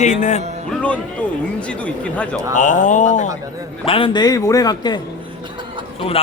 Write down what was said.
있는. 물론 또 음지도 있긴 하죠. 딴 데 가면은. 나는 내일 모레 갈게. 조금.